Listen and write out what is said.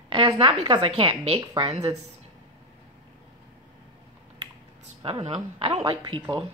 And it's not because I can't make friends. It's, I don't know. I don't like people.